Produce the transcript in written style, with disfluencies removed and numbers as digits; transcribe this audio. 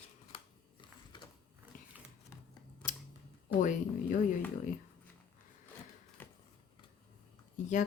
Ой-ой-ой-ой. Як